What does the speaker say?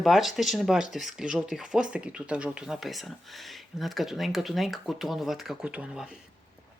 Бачите чи не бачите в склі жовтий хвостик, і тут так жовто написано. І вона така тоненька-тоненька, котонова, така котонова.